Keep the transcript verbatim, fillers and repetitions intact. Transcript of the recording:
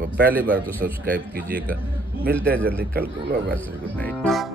पहली बार तो सब्सक्राइब कीजिएगा। मिलते हैं जल्दी कल को। Good night.